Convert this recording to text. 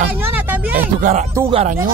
Garañona también. Es tu garañona.